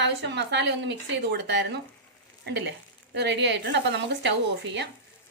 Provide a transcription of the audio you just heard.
ആവശ്യം മസാല ഒന്ന് മിക്സ് ചെയ്ത് കൊടുത്തായിരുന്നു, കണ്ടില്ലേ? ഇത് റെഡി ആയിട്ടുണ്ട്. അപ്പം നമുക്ക് സ്റ്റൗ ഓഫ് ചെയ്യാം.